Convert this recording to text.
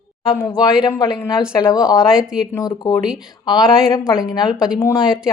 தலா 3000 வழங்கினால் செலவு 6800 கோடி. 6000 வழங்கினால் 13,000.